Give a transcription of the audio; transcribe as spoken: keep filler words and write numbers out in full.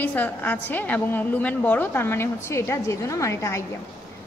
আছে এবং লুমেন বড়, তার মানে হচ্ছে এটা জেজুনাম আর এটা আইলিয়াম।